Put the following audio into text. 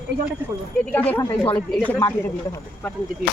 এই জলটা কি করবো? এই যে এখানটায় জলে, এই যে মাটিতে দিতে হবে। মাটির নিচে দিয়ে।